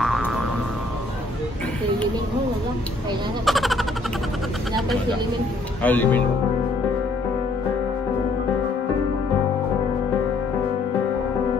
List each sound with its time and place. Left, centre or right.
0.0 s music: centre
3.4 s a sound: centre
5.8 s speech: centre